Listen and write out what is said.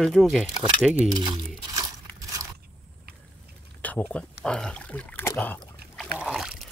조개 껍데기. 잡을까요?